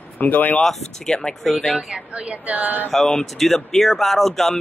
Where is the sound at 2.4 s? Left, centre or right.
Right.